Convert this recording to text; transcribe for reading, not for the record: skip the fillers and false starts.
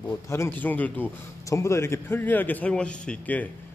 뭐 다른 기종들도 전부 다 이렇게 편리하게 사용하실 수 있게.